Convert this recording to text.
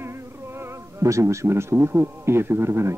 Μαζί μας σήμερα στον ήχο η Έφη Βαρβεράκη.